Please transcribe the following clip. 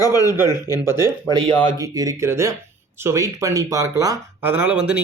தகவல்கள் என்பது வெளியாகி இருக்கிறது. ஸோ வெயிட் பண்ணி பார்க்கலாம். அதனால் வந்து.